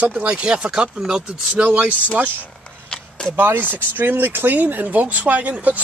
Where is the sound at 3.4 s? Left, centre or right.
Right.